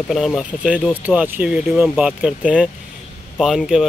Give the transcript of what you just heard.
पान मास्टर। चलिए दोस्तों, आज की वीडियो में हम बात करते हैं पान के बारे।